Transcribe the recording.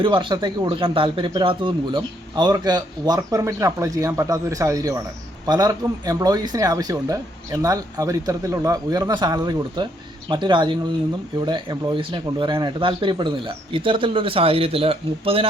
ഒരു വർഷത്തേക്ക് കൊടുക്കാൻ താല്പര്യപ്പെടാത്തത് മൂലം അവർക്ക് വർക്ക് പെർമിറ്റിന് അപ്ലൈ ചെയ്യാൻ പറ്റാത്തൊരു സാഹചര്യമാണ്. പലർക്കും എംപ്ലോയീസിനെ ആവശ്യമുണ്ട്. എന്നാൽ അവർ ഇത്തരത്തിലുള്ള ഉയർന്ന സാലറി കൊടുത്ത് മറ്റ് രാജ്യങ്ങളിൽ നിന്നും ഇവിടെ എംപ്ലോയീസിനെ കൊണ്ടുവരാനായിട്ട് താല്പര്യപ്പെടുന്നില്ല. ഇത്തരത്തിലുള്ളൊരു സാഹചര്യത്തിൽ 30,000.